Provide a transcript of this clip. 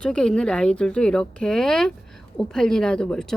쪽에 있는 아이들도 이렇게 오팔리나도 멀쩡.